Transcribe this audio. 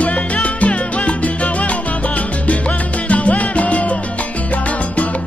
Llegó el piragüero, mamá, llegó el piragüero.